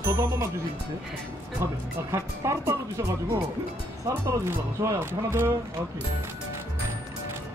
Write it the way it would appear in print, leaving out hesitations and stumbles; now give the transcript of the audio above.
저도 한 번만 주시겠어요? 아, 네. 아, 각 따로따로 주셔가지고, 따로따로 주셔서 좋아요. 오케이, 하나, 둘, 오케이.